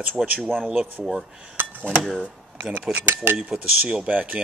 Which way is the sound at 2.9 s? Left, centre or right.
Right.